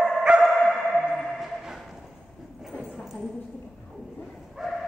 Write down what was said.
Es war ein lustiger Hase.